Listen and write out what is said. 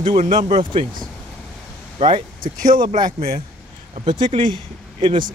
Do a number of things, right? To kill a black man, particularly in this.